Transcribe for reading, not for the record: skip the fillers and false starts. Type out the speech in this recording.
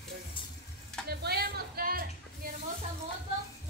Les voy a mostrar mi hermosa moto.